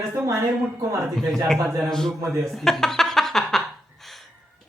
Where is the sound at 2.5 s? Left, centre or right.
Centre.